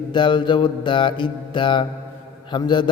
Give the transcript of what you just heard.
দাল জবর দা ইদ্দা, হামজা।